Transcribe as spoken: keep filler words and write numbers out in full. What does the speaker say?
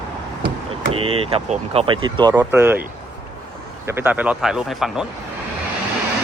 โอเคครับผมเข้าไปที่ตัวรถเลย เดี๋ยวไปตายไปรอถ่ายรูปให้ฝั่งนู้น